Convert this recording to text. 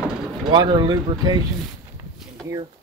Water lubrication in here.